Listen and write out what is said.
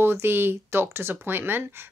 The doctor's appointment.